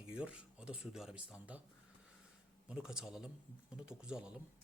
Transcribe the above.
Giyiyor. O da Suudi Arabistan'da. Bunu kaça alalım? Bunu 9'a alalım.